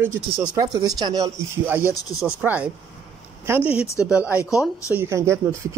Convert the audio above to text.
You to subscribe to this channel if you are yet to subscribe. Kindly hit the bell icon so you can get notifications.